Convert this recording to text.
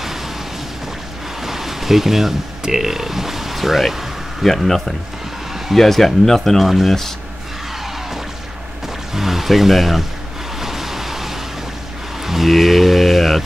Taken out dead. That's right. You got nothing. You guys got nothing on this. Take him down. Yeah,